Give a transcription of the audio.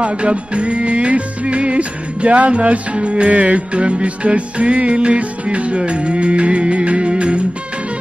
Αγαπήσεις, για να σου έχω εμπιστοσύνη στη ζωή.